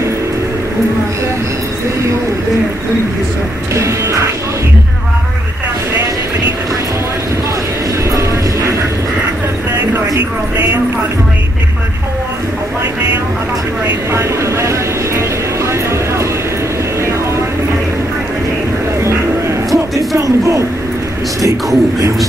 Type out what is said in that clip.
Used in the robbery was found abandoned beneath the brick board. Suspects are a Negro male, approximately 6'4", a white male, approximately 5'11", and two unknown adults. They are armed and extremely dangerous. Fuck, they found the boat! Stay cool, man.